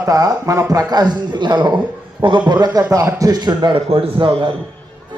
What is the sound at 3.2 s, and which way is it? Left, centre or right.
Speech, right.